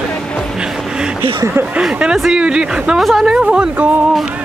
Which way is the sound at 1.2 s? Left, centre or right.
Right.